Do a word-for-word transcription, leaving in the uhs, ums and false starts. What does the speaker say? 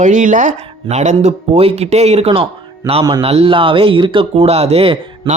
வழியில் நடந்து போய்க்கிட்டே இருக்கணும். நாம் நல்லாவே இருக்கக்கூடாது.